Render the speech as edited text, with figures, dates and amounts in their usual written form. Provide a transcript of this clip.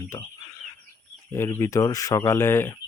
এর ভিতর সকালে।